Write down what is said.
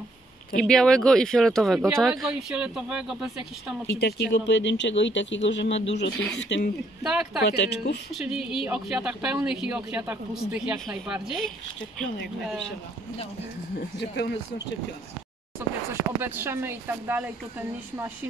I białego, i fioletowego, tak? I białego, i fioletowego, bez jakichś tam oczywiście. I takiego pojedynczego, i takiego, że ma dużo tu w tym Tak, płateczków. Czyli i o kwiatach pełnych, i o kwiatach pustych jak najbardziej. Szczepione jak Marysiowa. No. Że pełne są szczepione. Sobie coś obetrzemy i tak dalej, to ten liść ma silny.